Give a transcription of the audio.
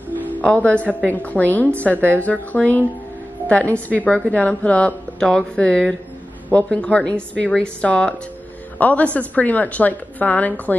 All those have been cleaned, so those are clean. That needs to be broken down and put up. Dog food. Whelping cart needs to be restocked. All this is pretty much like fine and clean.